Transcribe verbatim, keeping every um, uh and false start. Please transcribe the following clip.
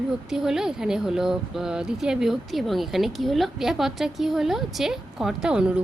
বিভক্তি হলো, এখানে হলো দ্বিতীয় বিভক্তি, এবং এখানে কি হলো, ক্রিয়াপদটা কি হলো যে কর্তা অনুরূপ।